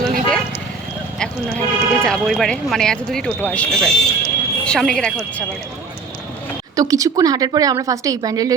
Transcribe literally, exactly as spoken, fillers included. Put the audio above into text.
কলোনিতে। এখন নৈহাটির দিকে যাবো এবারে, মানে এত দূরই টোটো আসবে, ব্যাস সামনে গিয়ে দেখা হচ্ছে আবার। তো কিছুক্ষণ হাঁটার পরে আমরা ফার্স্টে এই প্যান্ডেলটা।